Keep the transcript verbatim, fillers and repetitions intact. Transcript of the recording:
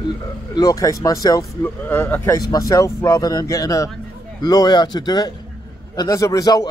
law case myself, uh, a case myself, rather than getting a lawyer to do it. And as a result